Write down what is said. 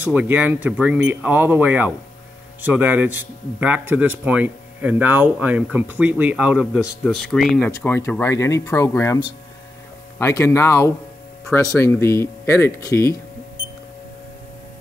Again to bring me all the way out so that it's back to this point, and now I am completely out of the screen that's going to write any programs. I can now, pressing the edit key,